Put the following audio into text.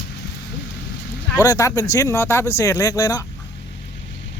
บ่ได้ตัดเป็นชิ้นเนาะ ตัดเป็นเศษเหล็กเลยเนาะ